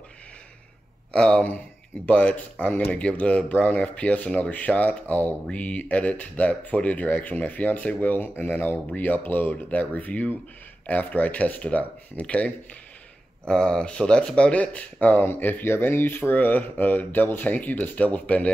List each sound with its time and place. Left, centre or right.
1.1 s speech: centre